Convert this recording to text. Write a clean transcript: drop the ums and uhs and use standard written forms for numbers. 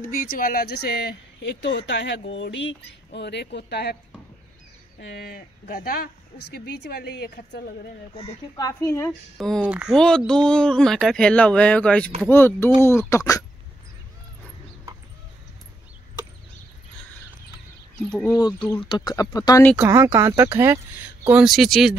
बीच वाला जैसे एक तो होता है घोड़ी और एक होता है गधा, उसके बीच वाले ये खच्चर लग रहे हैं मेरे को। देखिए काफी हैं, तो बहुत दूर में क्या फैला हुआ है गाइस, बहुत दूर तक, बहुत दूर तक। अब पता नहीं कहाँ कहाँ तक है, कौन सी चीज।